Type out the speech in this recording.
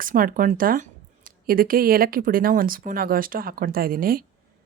Mix ಮಾಡ್ಕೊಳ್ತಾ ಇದಕ್ಕೆ ಏಲಕ್ಕಿ ಪುಡಿನ 1 ಸ್ಪೂನ್ ಆಗೋಷ್ಟು ಹಾಕ್ಕೊಳ್ತಾ ಇದ್ದೀನಿ.